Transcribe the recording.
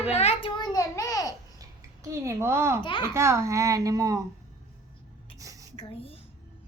মা, তুমি নেবে? কি নেবো? এটা? হ্যাঁ, নেবো।